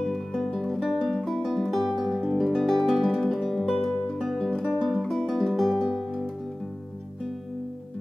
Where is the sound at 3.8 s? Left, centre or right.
Centre.